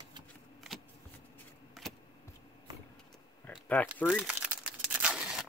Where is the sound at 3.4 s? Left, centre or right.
Centre.